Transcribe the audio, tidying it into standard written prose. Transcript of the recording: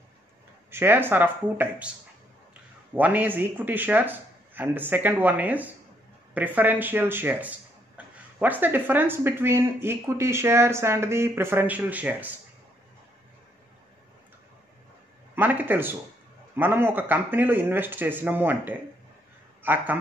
Shares are of two types. One is equity shares and second one is preferential shares. What's the difference between equity shares and the preferential shares? మనకి తెలుసు, మనము ఒక కంపెనీలో invest చేసినాము అంటే ఆ